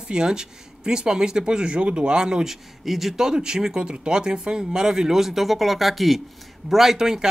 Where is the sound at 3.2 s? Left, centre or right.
Centre.